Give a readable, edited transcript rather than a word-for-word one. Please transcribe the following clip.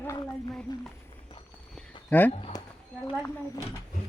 ഏ?